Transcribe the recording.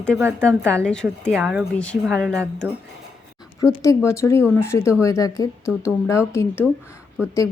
যেতে পারতাম তাহলে সত্যি আরও বেশি ভালো লাগতো। প্রত্যেক বছরই অনুষ্ঠিত হয়ে থাকে, তো তোমরাও কিন্তু প্রত্যেক।